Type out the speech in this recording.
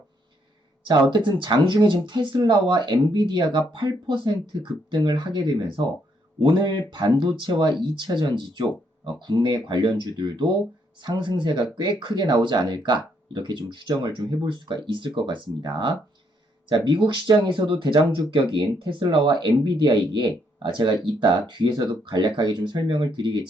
자, 어쨌든 장중에 지금 테슬라와 엔비디아가 8% 급등을 하게 되면서 오늘 반도체와 2차전지 쪽 국내 관련주들도 상승세가 꽤 크게 나오지 않을까 이렇게 좀 추정을 좀 해볼 수가 있을 것 같습니다. 자, 미국 시장에서도 대장주격인 테슬라와 엔비디아이기에 제가 이따 뒤에서도 간략하게 좀 설명을 드리겠지만.